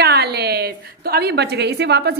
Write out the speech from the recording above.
40। तो अभी बच गई, इसे वापस।